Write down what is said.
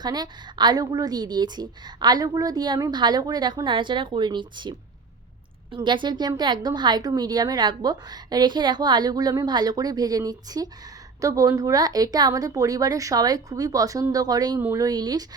এখানে আলুগুলো দিয়ে দিয়েছি। আলুগুলো দিয়ে আমি ভালো করে দেখো নাড়াচাড়া করে নিচ্ছি। গ্যাসের ফ্লেমটা একদম হাই টু মিডিয়ামে রাখবো। রেখে দেখো আলুগুলো আমি ভালো করে ভেজে নিচ্ছি। তো বন্ধুরা, এটা আমাদের পরিবারের সবাই খুবই পছন্দ করে এই মূলো ইলিশ।